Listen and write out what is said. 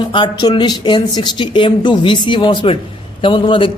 48 N60 M2 VC MOSFET। যেমন তোমরা দেখতে।